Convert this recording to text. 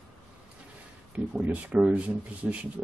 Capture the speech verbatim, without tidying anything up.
Keep all your screws in position.